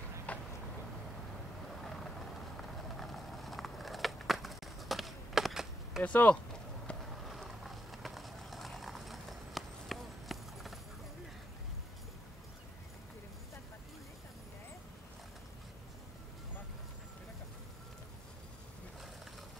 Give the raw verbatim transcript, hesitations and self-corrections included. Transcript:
Eso.